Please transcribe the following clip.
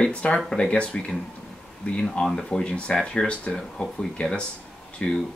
Great start, but I guess we can lean on the Voyaging Satirist to hopefully get us to